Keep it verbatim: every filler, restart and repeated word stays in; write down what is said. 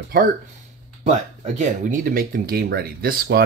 Apart. But again, we need to make them game ready. This squad